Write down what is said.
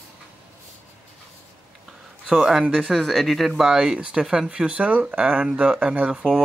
So, and this is edited by Stefan Füssel and has a foreword